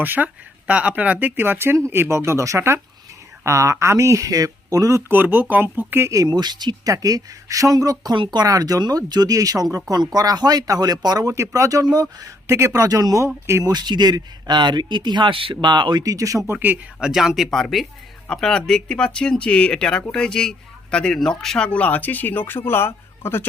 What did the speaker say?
দশা, তা আপনারা দেখতে পাচ্ছেন এই ভগ্ন দশাটা। আমি অনুরোধ করব কমপক্ষে এই মসজিদটাকে সংরক্ষণ করার জন্য। যদি এই সংরক্ষণ করা হয় তাহলে পরবর্তী প্রজন্ম থেকে প্রজন্ম এই মসজিদের ইতিহাস বা ঐতিহ্য সম্পর্কে জানতে পারবে। আপনারা দেখতে পাচ্ছেন যে টেরাকোটায় যেই তাদের নকশাগুলো আছে সেই নকশাগুলো কত।